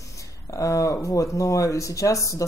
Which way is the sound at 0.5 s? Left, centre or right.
Left.